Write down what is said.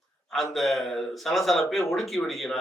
அந்த சலசலப்பை ஒடுக்கி விடுகிறார்.